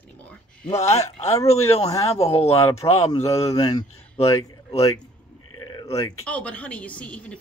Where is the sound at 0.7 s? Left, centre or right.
Left.